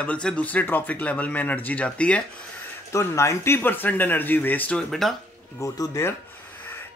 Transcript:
Level से दूसरे trophic level में एनर्जी जाती है, तो 90% एनर्जी वेस्ट हो। बेटा, go to there.